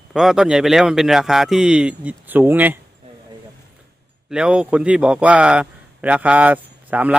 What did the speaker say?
เพราะว่าต้นใหญ่ไปแล้วมันเป็นราคาที่สูงไง แล้วคนที่บอกว่าราคา3 ล้าน